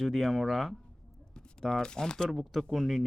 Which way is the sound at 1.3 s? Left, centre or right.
Centre.